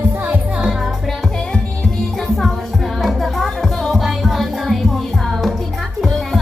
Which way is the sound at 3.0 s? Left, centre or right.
Centre.